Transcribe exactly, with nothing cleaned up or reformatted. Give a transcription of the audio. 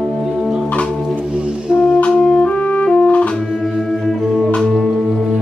(no speech)